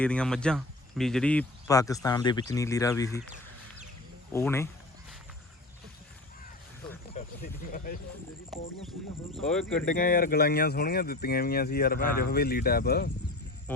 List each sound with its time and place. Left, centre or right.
0.0 s speech: centre
4.3 s speech: centre
7.1 s a sound: centre
8.5 s speech: centre
9.8 s speech: centre
13.7 s a sound: centre